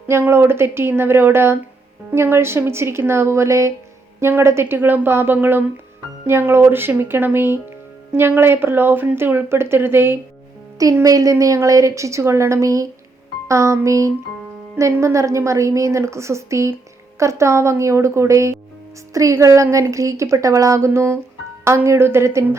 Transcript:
ഞങ്ങളോട് തെറ്റ് ചെയ്യുന്നവരോട് ഞങ്ങൾ ക്ഷമിച്ചിരിക്കുന്നത് പോലെ ഞങ്ങളുടെ തെറ്റുകളും പാപങ്ങളും ഞങ്ങളോട് ക്ഷമിക്കണമേ. ഞങ്ങളെ പ്രലോഭനത്തിൽ ഉൾപ്പെടുത്തരുതേ, തിന്മയിൽ നിന്ന് ഞങ്ങളെ രക്ഷിച്ചു കൊള്ളണമേ. ആമേൻ. നന്മ നിറഞ്ഞ മറിയമേ, നിനക്ക് സ്വസ്തി. കർത്താവ് അങ്ങയോടുകൂടെ, സ്ത്രീകൾ അങ്ങ് അനുഗ്രഹിക്കപ്പെട്ടവളാകുന്നു. അങ്ങയുടെ ഉദരത്തിൻ